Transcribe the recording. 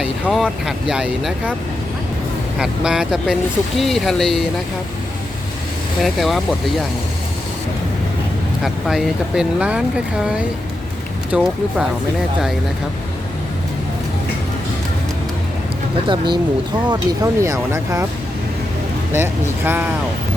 ก่ทอดหาดใหญ่นะครับ ถัดมาจะเป็นสุกี้ทะเลนะครับ ไม่แน่ใจว่าหมดหรือยัง ถัดไปจะเป็นร้านคล้ายๆ โจ๊กหรือเปล่าไม่แน่ใจนะครับ ก็จะมีหมูทอดมีข้าวเหนียวนะครับ และมีข้าว